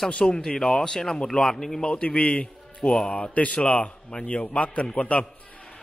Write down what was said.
Samsung thì đó sẽ là một loạt những cái mẫu TV của TCL mà nhiều bác cần quan tâm.